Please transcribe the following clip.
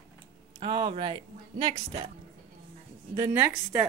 All right, next step. The next step.